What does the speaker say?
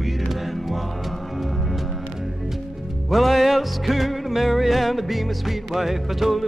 Well, I asked her to marry and to be my sweet wife. I told her.